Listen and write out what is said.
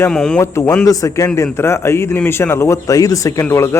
31 second ಇಂತ್ರ 5 ನಿಮಿಷ 45 second ಒಳಗೆ.